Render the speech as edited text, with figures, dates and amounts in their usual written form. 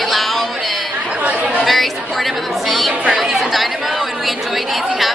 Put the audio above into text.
Loud and very supportive of the team for Houston Dynamo, and we enjoy dancing.